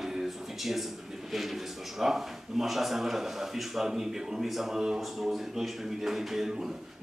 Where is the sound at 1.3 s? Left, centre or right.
Centre.